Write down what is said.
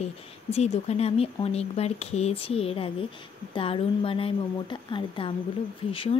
যে দোকানে আমি অনেকবার খেয়েছি এর আগে, দারুণ বানায় মোমোটা আর দামগুলো ভীষণ।